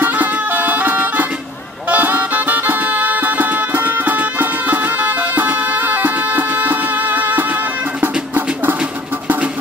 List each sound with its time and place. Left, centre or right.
0.0 s music: right